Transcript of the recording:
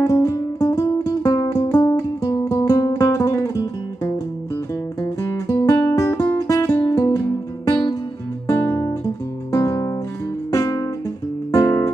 (no speech)